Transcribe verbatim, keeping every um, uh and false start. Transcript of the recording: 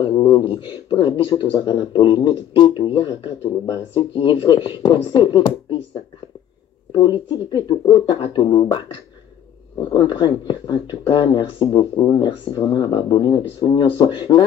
Alongi mpona biso tozalaka na polémique te, toyaka kaka tolobaka soki ye vrai conseil mpe topesaka, politike mpe tokotaka, tolobaka. On comprend. En tout cas, merci beaucoup, merci vraiment na baabonnés na biso nyonso.